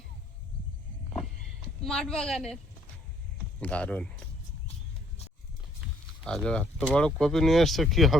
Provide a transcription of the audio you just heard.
মাঠ বাগানের। দারুণ। আজ এত বড় কপি নিয়ে এসছে, কি হবে?